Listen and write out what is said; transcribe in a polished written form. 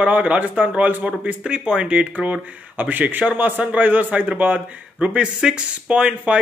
Parag, Rajasthan Royals for rupees 3.8 crore. Abhishek Sharma, Sunrisers Hyderabad, rupees 6.5